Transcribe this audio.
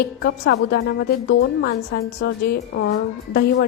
1 cup साबुदाण्यामध्ये 2 माणसांचं जे दहीवडे.